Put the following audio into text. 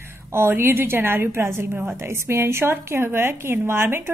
और Rio de Janeiro Brazil में हुआ था। इसमें इंश्योर किया गया कि एनवायरमेंट।